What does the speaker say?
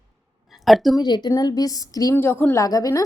আর তুমি retinol base cream যখন লাগাবে না,